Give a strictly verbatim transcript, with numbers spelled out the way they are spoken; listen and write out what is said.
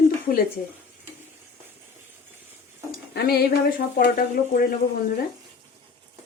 কিন্তু ফুলেছে। আমি এইভাবে সব পরোটাগুলো করে নেবো বন্ধুরা।